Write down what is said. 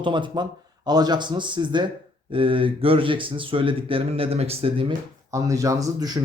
Otomatikman alacaksınız. Siz de göreceksiniz, söylediklerimin ne demek istediğimi anlayacağınızı düşünüyorum.